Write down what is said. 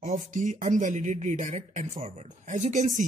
of the unvalidated redirect and forward. As you can see,